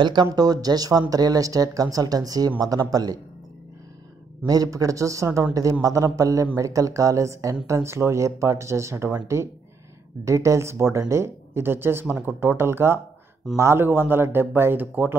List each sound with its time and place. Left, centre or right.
0.0 s speech: right
4.5 s a man's voice: right